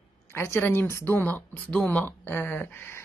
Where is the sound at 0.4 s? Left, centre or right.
Left.